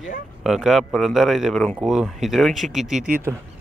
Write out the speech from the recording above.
Acá por andar ahí de broncudo. Y trae un chiquititito.